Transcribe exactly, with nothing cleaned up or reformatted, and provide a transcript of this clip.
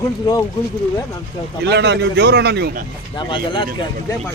ಉಗುಳಿದ್ರು ಉಗುಳಿದ್ರು ನಾನು. ಇಲ್ಲ ಅಣ್ಣ, ನೀವು ದೇವ್ರಣ್ಣ ನೀವು. ನಾವು ಅದೆಲ್ಲ ಇದೇ.